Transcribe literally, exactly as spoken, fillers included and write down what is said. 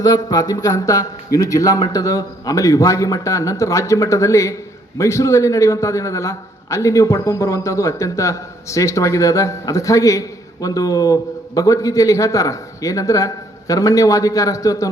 ಪ್ರಾಥಮಿಕ ಹಂತ, ಇನ್ನು ಜಿಲ್ಲಾ ಮಟ್ಟದ, ಆಮೇಲೆ ವಿಭಾಗೀಯ ಮಟ್ಟ, ನಂತರ ರಾಜ್ಯ ಮಟ್ಟದಲ್ಲಿ ಮೈಸೂರಲ್ಲಿ ನಡೆಯುವಂಥದ್ದು ಏನದಲ್ಲ, ಅಲ್ಲಿ ನೀವು ಪಡ್ಕೊಂಡ್ ಬರುವಂಥದ್ದು ಅತ್ಯಂತ ಶ್ರೇಷ್ಠವಾಗಿದೆ ಅದ. ಅದಕ್ಕಾಗಿ ಒಂದು ಭಗವದ್ಗೀತೆಯಲ್ಲಿ ಹೇಳ್ತಾರ ಏನಂದ್ರೆ, ಕರ್ಮಣ್ಯವಾಧಿಕಾರಸ್ತು.